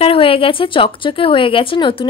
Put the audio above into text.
হয়ে গেছে, চকচকে হয়ে গেছে। নতুন।